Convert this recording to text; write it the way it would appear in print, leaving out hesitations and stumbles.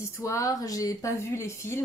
Histoires, j'ai pas vu les films.